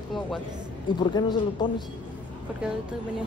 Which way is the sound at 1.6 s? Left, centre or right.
Centre.